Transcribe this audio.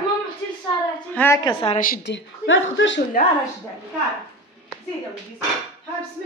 ماما حتى لساره. هاكا ساره شدي، ما تاخذوش ولا راه شد عليك. زيد اولدي زيد. ها بسم.